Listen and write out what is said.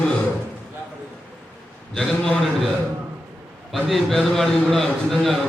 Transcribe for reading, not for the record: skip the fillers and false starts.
జగన్మోహన్ రెడ్డి గారు ప్రతి పేదవాడికి కూడా ఉచితంగా.